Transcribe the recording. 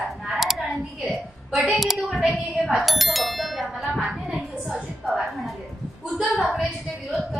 नारायण राणेंनी केलंय. बटेंगे तो कटेंगे हे भाजपचं वक्तव्य आम्हाला मान्य नाही, असं अजित पवार म्हणाले. उद्धव ठाकरे जिथे विरोध.